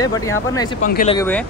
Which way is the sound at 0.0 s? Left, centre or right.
Centre.